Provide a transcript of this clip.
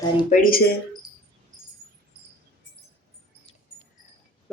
ધારી પડી છે.